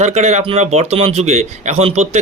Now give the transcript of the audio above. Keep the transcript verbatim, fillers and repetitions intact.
আধার কার্ডের আপনারা বর্তমান যুগে এখন প্রত্যেক।